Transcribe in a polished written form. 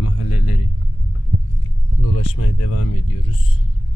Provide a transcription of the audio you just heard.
Mahalleleri dolaşmaya devam ediyoruz.